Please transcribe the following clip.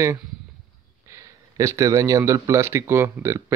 Esté dañando el plástico del